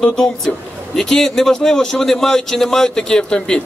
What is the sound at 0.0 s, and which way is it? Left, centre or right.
A man's voice, centre.